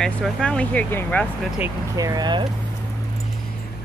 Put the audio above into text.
Alright, so we're finally here getting Roscoe taken care of.